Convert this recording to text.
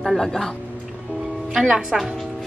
Talaga. Ang lasa.